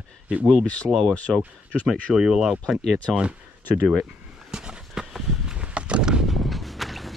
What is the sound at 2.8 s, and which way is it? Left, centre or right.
Speech, centre.